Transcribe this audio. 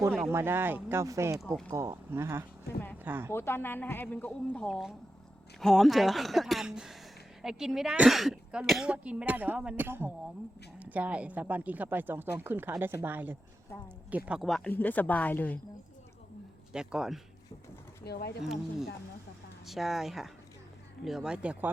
ค้นออกมาได้กาแฟกกอกนะคะ ใช่ไหม ค่ะ โหตอนนั้นนะคะแอดมินก็อุ้มท้อง หอมเชียว ขายผลิตภัณฑ์แต่กินไม่ได้ ก็รู้ว่ากินไม่ได้แต่ว่ามันก็หอมนะ ใช่สาปานกินเข้าไปสองซองขึ้นขาได้สบายเลย ใช่ เก็บผักหวานได้สบายเลย แต่ก่อน เหลือไว้แต่ความทรงจำเนาะสปา ใช่ค่ะ เหลือไว้แต่ความ